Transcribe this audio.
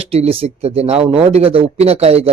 ಇಲ್ಲಿ ಸಿಗ್ತದೆ. ನಾವು ನೋಡಿರದ ಉಪ್ಪಿನಕಾಯಿಗಳು.